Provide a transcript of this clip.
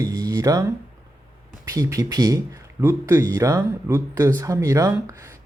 2랑 P, P, P, 루트 2랑 루트 3이랑.